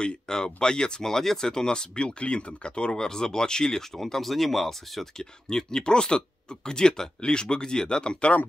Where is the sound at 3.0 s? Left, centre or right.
Left.